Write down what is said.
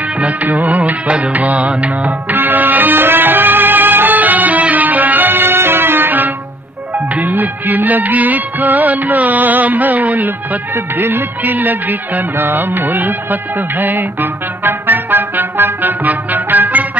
न क्यों परवाना। दिल की लगी का नाम है उल्फत, दिल की लगी का नाम उल्फत है।